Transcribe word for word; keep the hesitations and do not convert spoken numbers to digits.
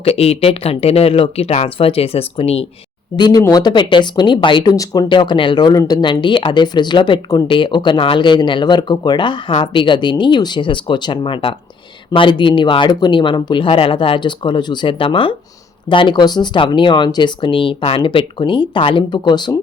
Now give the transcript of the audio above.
ఒక eight eight కంటైనర్లోకి transfer చేసేసుకుని దీన్ని మూత పెట్టేసుకుని బయట ఉంచుకుంటే ఒక నెల రోజులు ఉంటుందండి. అదే ఫ్రిడ్జ్లో పెట్టుకుంటే ఒక నాలుగైదు నెలల వరకు కూడా హ్యాపీగా దీన్ని యూజ్ చేసేసుకోవచ్చు అనమాట. మరి దీన్ని వాడుకుని మనం పులిహోర ఎలా తయారు చేసుకోవాలో చూసేద్దామా? దానికోసం స్టవ్ని ఆన్ చేసుకుని ప్యాన్ని పెట్టుకుని తాలింపు కోసం.